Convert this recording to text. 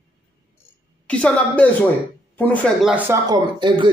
Kisa n ap bezwen pou nou fè glas sa kòm engredyan?